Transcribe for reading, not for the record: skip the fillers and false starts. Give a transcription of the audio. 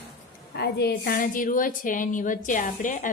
આ જે ધાણા જીરું હોય છે એની વચ્ચે આપણે.